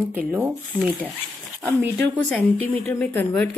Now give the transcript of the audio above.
Kilometre. अब metre को centimetre में कन्वर्ट।